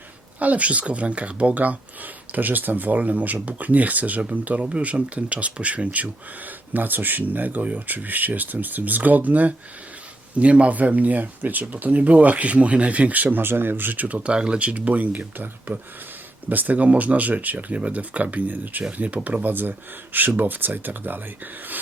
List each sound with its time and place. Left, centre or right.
0.3 s speech: right
14.3 s speech: right